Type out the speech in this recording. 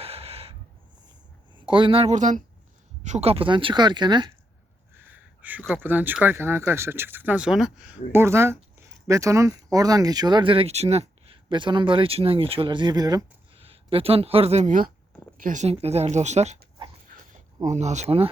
Koyunlar buradan şu kapıdan çıkarken arkadaşlar, çıktıktan sonra burada betonun oradan geçiyorlar. Direkt içinden. Betonun böyle içinden geçiyorlar diyebilirim. Beton hır demiyor. Kesinlikle değerli dostlar. Ondan sonra.